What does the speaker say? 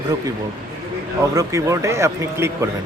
অভ্র keyboard. অভ্র কিবোর্ডে আপনি click করবেন।